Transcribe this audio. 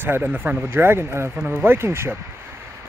head on the front of a dragon, on the front of a Viking ship.